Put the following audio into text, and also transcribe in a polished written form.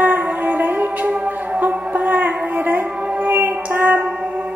Operator.